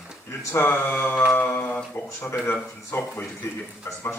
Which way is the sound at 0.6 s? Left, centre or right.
Left.